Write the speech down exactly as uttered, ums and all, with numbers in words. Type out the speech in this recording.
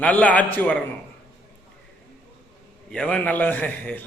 நல்ல ஆட்சி வரணும். எவன் நல்ல.